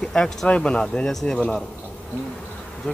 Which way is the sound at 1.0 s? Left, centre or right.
Centre.